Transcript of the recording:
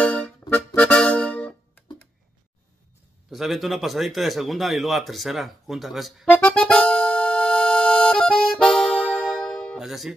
Pues aviento una pasadita de segunda y luego a tercera junta, ¿ves? Así.